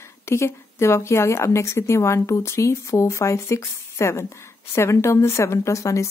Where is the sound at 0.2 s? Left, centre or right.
Left.